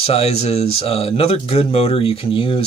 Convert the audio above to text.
Sizes. Another good motor you can use.